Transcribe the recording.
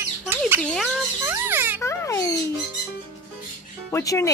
Hi, Bam. Hi. What's your name?